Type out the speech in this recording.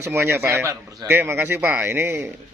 Semuanya, Pak, ya. Persiapan, persiapan. Oke, makasih, Pak. Ini.